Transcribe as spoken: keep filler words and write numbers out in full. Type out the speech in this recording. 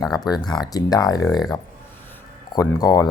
นะครับก็ยังหากินได้เลยครับ คนก็